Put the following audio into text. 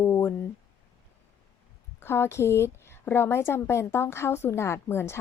ล ข้อคิด เราไม่จำเป็นต้องเข้าสุหนัตเหมือนช